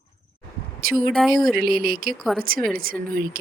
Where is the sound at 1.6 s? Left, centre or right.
Right.